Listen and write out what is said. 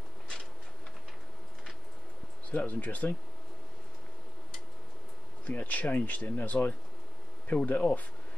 So that was interesting. I think I changed in as I peeled it off.